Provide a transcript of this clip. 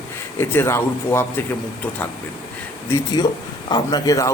এতে রাহুর প্রভাব থেকে মুক্ত থাকবেন। দ্বিতীয়, আপনাকে রাহু।